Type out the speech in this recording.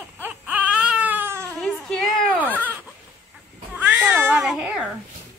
He's cute. He's got a lot of hair.